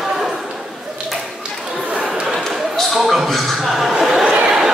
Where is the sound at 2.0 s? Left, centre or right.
Centre.